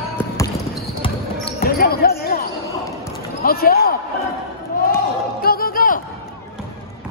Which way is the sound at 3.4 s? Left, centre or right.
Left.